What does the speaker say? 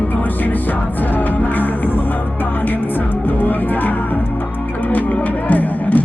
เพราะว่าฉันน่ะชอบเธอมากรู้บ้างไหมว่าตอนนี้มันทำตัวยาก ก็ไม่รู้ว่าเป็นอะไรกันอะ